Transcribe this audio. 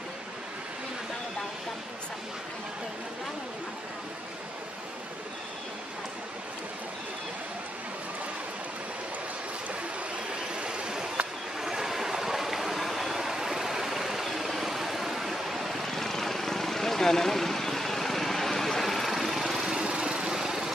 ខ្ញុំមកដល់កាន់ទូរស័ព្ទមកពេលខ្ញុំឡើងខ្ញុំអត់តាម ហ្នឹង។